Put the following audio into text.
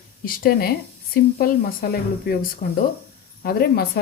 ಇಷ್ಟೇ ಸಿಂಪಲ್ ಮಸಾಲೆಗಳು ಉಪಯೋಗಿಸ್ಕೊಂಡು, ಆದರೆ ಮಸಾಲೆ.